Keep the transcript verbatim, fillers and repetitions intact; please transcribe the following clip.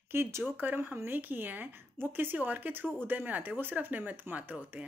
कि जो कर्म हमने किए हैं वो किसी और के थ्रू उदय में आते हैं, वो सिर्फ निमित्त मात्र होते हैं।